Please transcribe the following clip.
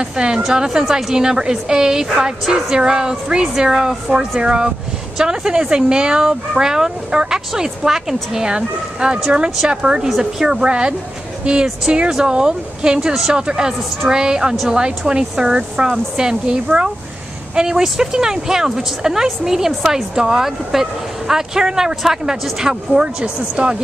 Jonathan. Jonathan's ID number is A5203040. Jonathan is a male brown, or actually it's black and tan, German Shepherd. He's a purebred. He is 2 years old, came to the shelter as a stray on July 23rd from San Gabriel. And he weighs 59 pounds, which is a nice medium-sized dog. But Karen and I were talking about just how gorgeous this dog